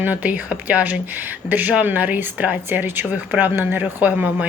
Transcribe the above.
Та їх обтяжень, державна реєстрація речових прав на нерухоме майно.